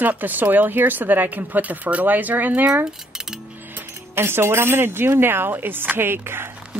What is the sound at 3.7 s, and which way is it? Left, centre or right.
Speech, right.